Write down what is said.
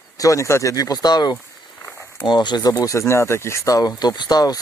Сьогодні, кстати, я дві поставив. О, щось забувся зняти, як їх ставив. То поставив.